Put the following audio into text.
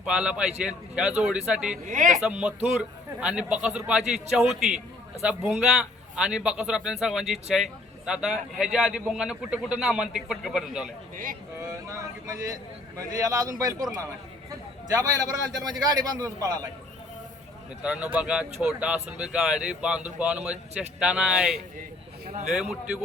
पाहायला पाहिजे. ह्या जोडीसाठी जसं मथुर आणि बकासूर पाहायची इच्छा होती, तसा भोंगा आणि बकासूर आपल्या सर्वांची इच्छा आहे. तर आता ह्याच्या आधी भोंगाने कुठं कुठं नामांतिक पटकं पडवलंय? नामांकित म्हणजे म्हणजे याला अजून बैल पूर्ण नाही. ज्या बैला बरोबर घालत्याला म्हणजे गाडी बांधूनच पळालाय. मित्रांनो बघा, छोटा असून बी गाडी बांधून पाहणं म्हणजे चेष्टा नाही, लय मोठी.